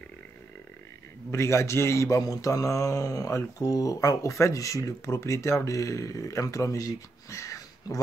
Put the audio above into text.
Brigadier Iba Montana, Alco. Ah, au fait, je suis le propriétaire de M3 Music.